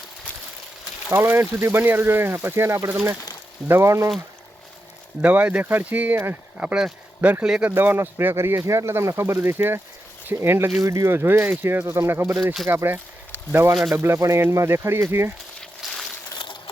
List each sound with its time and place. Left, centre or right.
1.1 s speech: right
5.2 s speech: centre
6.6 s speech: centre
7.2 s speech: centre
15.8 s a sound: centre
16.3 s a sound: left